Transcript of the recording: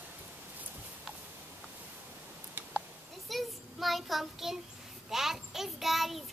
This is my pumpkin. That is Daddy's.